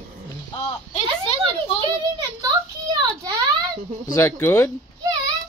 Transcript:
It says it all. Getting a Nokia, Dad. Is that good? Yeah.